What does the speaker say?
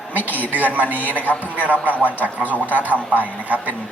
ไม่กี่เดือนมานี้นะครับเพิ่งได้รับรางวัลจากกระทรวงวัฒนธรรมไปนะครับเป็น